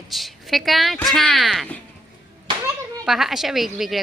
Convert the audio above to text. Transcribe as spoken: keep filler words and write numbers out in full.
फेका. छान. पहा, अशा वेगवेगळ्या.